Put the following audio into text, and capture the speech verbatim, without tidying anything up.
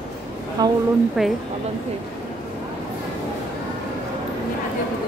Kowloon Bay. Kowloon Bay.